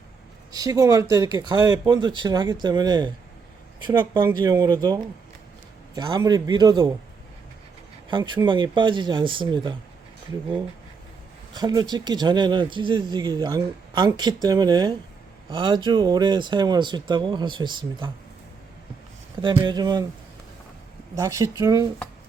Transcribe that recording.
시공할 때 이렇게 가에 본드 칠을 하기 때문에 추락 방지용으로도 아무리 밀어도 방충망이 빠지지 않습니다. 그리고 칼로 찢기 전에는 찢어지지 않기 때문에 아주 오래 사용할 수 있다고 할 수 있습니다. 그 다음에 요즘은 낚싯줄.